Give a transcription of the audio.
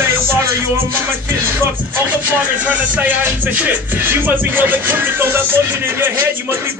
Water, you on my shit and fuck all the bloggers trying to say I ain't the shit. You must be hella with all that bullshit in your head. You must be.